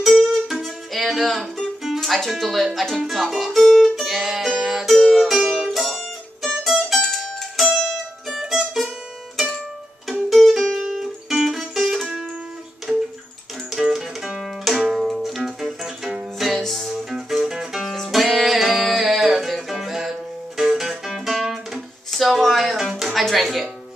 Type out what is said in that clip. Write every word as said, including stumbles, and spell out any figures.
And, um, I took the lid, I took the top off. Yeah, the top. This is where things go bad. So I, um, I drank it.